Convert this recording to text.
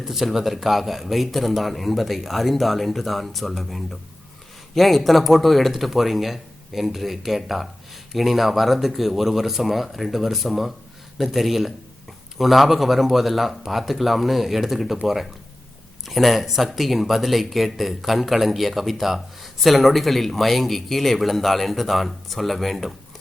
செல்வதற்காக வைத்திருந்தான் என்பதை அறிந்தாள் என்றுதான் சொல்ல வேண்டும். ஏன் இத்தனை போட்டோ எடுத்துட்டு போறீங்க என்று கேட்டாள். இனி நான் வர்றதுக்கு ஒரு வருஷமா 2 வருஷமான்னு தெரியல. உன் ஞாபகம் வரும்போதெல்லாம் பார்த்துக்கலாம்னு எடுத்துக்கிட்டு போறேன் என சக்தியின் பதிலை கேட்டு கண் கலங்கிய கவிதா சில நொடிகளில் மயங்கி கீழே விழுந்தாள் என்றுதான் சொல்ல வேண்டும்.